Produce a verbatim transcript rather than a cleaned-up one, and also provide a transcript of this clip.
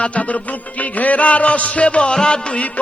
চাদর বুকটি ঘেরা রসে ভরা দুই।